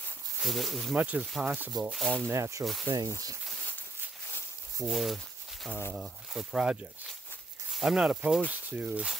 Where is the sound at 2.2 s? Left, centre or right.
Right.